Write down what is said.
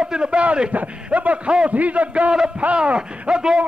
About it, because He's a God of power. Glory.